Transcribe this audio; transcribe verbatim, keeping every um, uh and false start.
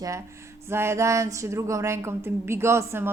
Zajadając się drugą ręką tym bigosem.